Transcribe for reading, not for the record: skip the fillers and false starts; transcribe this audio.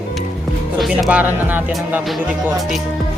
Pero binabaran na natin ang WD-40.